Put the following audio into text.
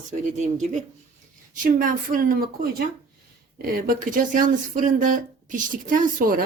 Söylediğim gibi. Şimdi ben fırınıma koyacağım. Bakacağız. Yalnız fırında piştikten sonra.